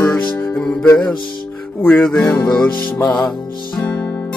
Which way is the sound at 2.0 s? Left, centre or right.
Left.